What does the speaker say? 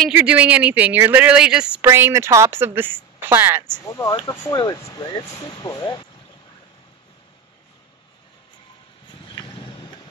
Think you're doing anything. You're literally just spraying the tops of the plants. Well, no, it's a foliage spray. It's good for it.